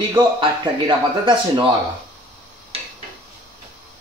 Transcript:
Hasta que la patata se nos haga.